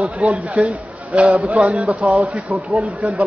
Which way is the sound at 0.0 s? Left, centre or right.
Right.